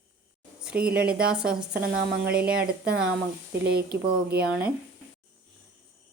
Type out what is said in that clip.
ശ്രീലളിതാ സഹസ്രനാമങ്ങളിലെ അടുത്ത നാമത്തിലേക്ക് പോവുകയാണ്.